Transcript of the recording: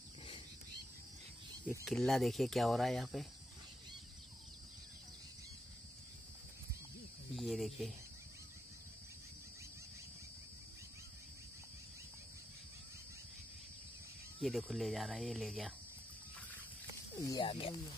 ये किला देखिए क्या हो रहा है यहाँ पे, ये देखिए, ये देखो ले जा रहा है, ये ले गया, ये आ गया।